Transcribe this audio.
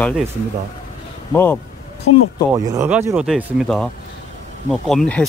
잘 되어 있습니다. 뭐 품목도 여러 가지로 되어 있습니다. 뭐.